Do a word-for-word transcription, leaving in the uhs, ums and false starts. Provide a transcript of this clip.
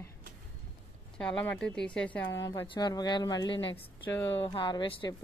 చాలా మట్టుకు తీసేసాము పచ్చిమిరపకాయలు. మళ్ళీ నెక్స్ట్ హార్వెస్ట్ ఎప్పుడు.